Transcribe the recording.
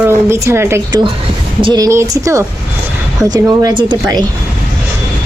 বিছানাটা একটু ঝেড়ে নিয়েছি তো হয়তো নোংরা যেতে পারে।